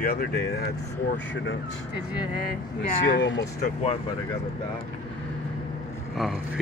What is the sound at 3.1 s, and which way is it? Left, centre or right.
Speech, left.